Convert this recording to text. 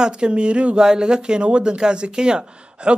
Qaadka miiriga laga keeno wadankaasi Kenya. Xog.